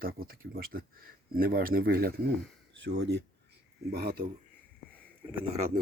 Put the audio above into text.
Так, от такий, бачите, неважний вигляд. Ну, сьогодні багато виноградних.